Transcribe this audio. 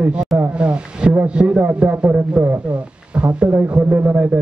शिवा शीद अद्यापर्यंत खातं काही खोललेलं नाही.